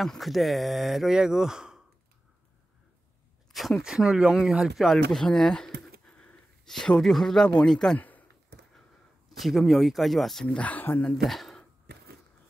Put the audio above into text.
그대로의 그 청춘을 영유할 줄 알고서네 세월이 흐르다 보니까 지금 여기까지 왔습니다. 왔는데.